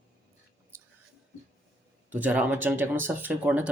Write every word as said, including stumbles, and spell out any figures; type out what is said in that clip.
তো যারা আমার চ্যানেলটি এখনও সাবস্ক্রাইব করে না।